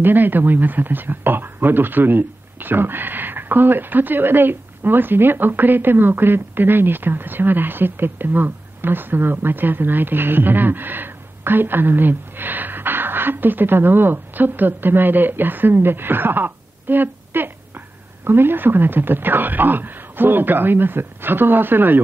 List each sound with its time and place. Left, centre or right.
0.0 s speech: right